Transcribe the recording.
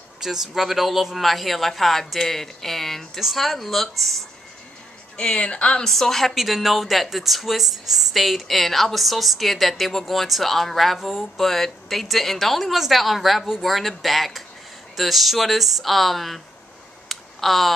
Just rub it all over my hair like how I did, and this how it looks. And I'm so happy to know that the twist stayed in. I was so scared that they were going to unravel, but they didn't. The only ones that unraveled were in the back. The shortest